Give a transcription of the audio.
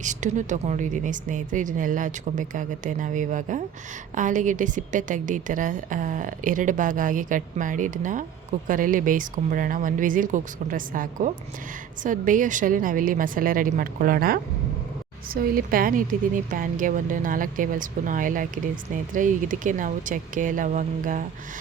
ಇಷ್ಟನ್ನು ತೊಗೊಂಡಿದ್ದೀನಿ ಸ್ನೇಹಿತರೆ. ಇದನ್ನೆಲ್ಲ ಹಚ್ಕೊಬೇಕಾಗತ್ತೆ ನಾವಿವಾಗ. ಆಲೂಗೆಡ್ಡೆ ಸಿಪ್ಪೆ ತೆಗ್ದು ಈ ಥರ ಎರಡು ಭಾಗ ಆಗಿ ಕಟ್ ಮಾಡಿ ಇದನ್ನು ಕುಕ್ಕರಲ್ಲಿ ಬೇಯಿಸ್ಕೊಂಬಿಡೋಣ. ಒಂದು ವಿಸಿಲ್ ಕೂಗಿಸ್ಕೊಂಡ್ರೆ ಸಾಕು. ಸೊ ಅದು ಬೇಯೋಷ್ಟರಲ್ಲಿ ನಾವಿಲ್ಲಿ ಮಸಾಲೆ ರೆಡಿ ಮಾಡ್ಕೊಳ್ಳೋಣ. ಸೊ ಇಲ್ಲಿ ಪ್ಯಾನ್ ಇಟ್ಟಿದ್ದೀನಿ. ಪ್ಯಾನ್ಗೆ ಒಂದು 4 table spoon oil ಹಾಕಿದ್ದೀನಿ ಸ್ನೇಹಿತರೆ. ಈಗ ಇದಕ್ಕೆ ನಾವು ಚಕ್ಕೆ, ಲವಂಗ.